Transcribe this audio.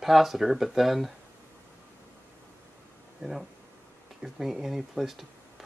Capacitor, but then they don't give me any place to